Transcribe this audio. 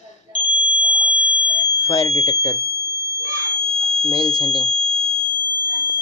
Fire detector, mail sending.